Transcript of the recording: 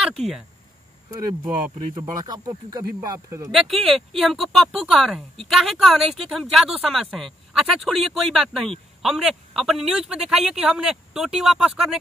किया। अरे बाप रे, तो बड़का पप्पू का भी बाप है दादा। देखिए ये हमको पप्पू कह रहे हैं, ये काहे कह रहे हैं? इसलिए कि हम जादू समाज से हैं। अच्छा छोड़िए, कोई बात नहीं, हमने अपने न्यूज पे दिखाई है कि हमने टोटी वापस करने।